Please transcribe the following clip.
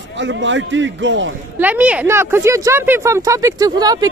Almighty God. Let me, no, because you're jumping from topic to topic.